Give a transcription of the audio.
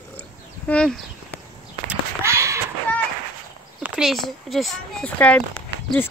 Please, just subscribe. Just.